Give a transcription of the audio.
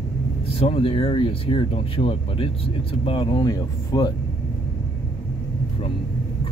Some of the areas here don't show it, but it's about only a foot from.